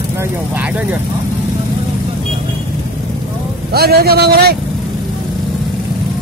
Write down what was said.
Đây nhiều vải đây nhỉ. Đây, đưa cho mang vào đây.